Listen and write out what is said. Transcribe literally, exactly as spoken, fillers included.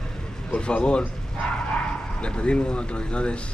Por favor, le pedimos a las autoridades.